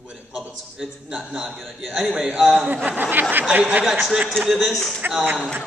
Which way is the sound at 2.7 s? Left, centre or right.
Right.